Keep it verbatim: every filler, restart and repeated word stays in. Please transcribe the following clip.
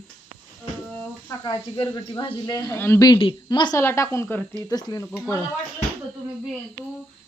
अं, सकाळची गरगटी भाजी लय आहे. आणि भेंडी मसाला टाकून करते, तसली नको करू. मला वाटलं होतं तुम्ही बी तू.